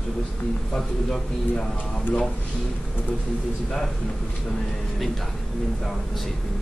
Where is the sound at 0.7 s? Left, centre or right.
Centre.